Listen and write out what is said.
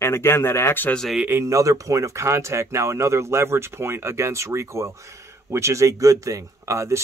And again, that acts as another point of contact now, another leverage point against recoil, which is a good thing. This